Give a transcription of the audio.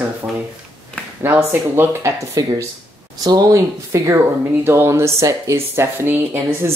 Kind of funny. Now let's take a look at the figures. So the only figure or mini doll in this set is Stephanie, and this is